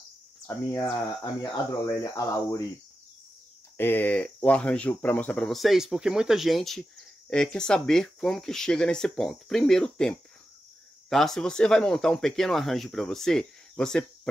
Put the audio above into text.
A minha Adrolélia Alauri, o arranjo para mostrar para vocês, porque muita gente quer saber como que chega nesse ponto. Primeiro, o tempo, tá? Se você vai montar um pequeno arranjo para você,